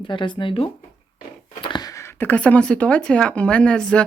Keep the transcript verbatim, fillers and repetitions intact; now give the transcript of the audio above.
Зараз знайду. Така сама ситуація у мене з.